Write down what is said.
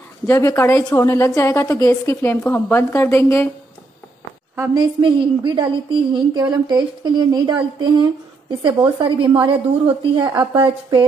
जब ये कढ़ाई छोड़ने लग जाएगा तो गैस की फ्लेम को हम बंद कर देंगे। हमने इसमें हींग भी डाली थी। हींग केवल हम टेस्ट के लिए नहीं डालते हैं, इससे बहुत सारी बीमारियां दूर होती है। अपच, पेट।